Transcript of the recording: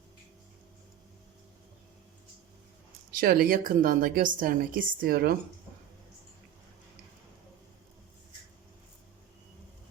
Şöyle yakından da göstermek istiyorum.